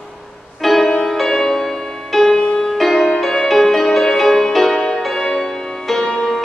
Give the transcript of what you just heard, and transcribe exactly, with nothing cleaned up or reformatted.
(no speech)